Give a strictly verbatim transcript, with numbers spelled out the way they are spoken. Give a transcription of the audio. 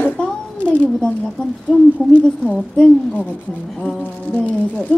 다운되기보다는 약간 좀 봄이 돼서 더 up된 것 같아요. 아, 네, 좀.